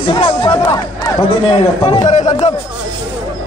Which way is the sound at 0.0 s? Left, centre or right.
Left.